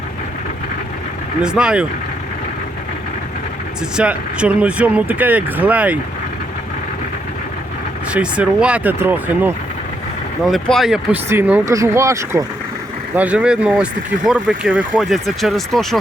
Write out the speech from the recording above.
Не знаю. Це чорнозьом, ну таке як глей. Ще й сирувате трохи, ну налипає постійно. Ну кажу, важко. Навіть видно, ось такі горбики виходять. Це через те, що.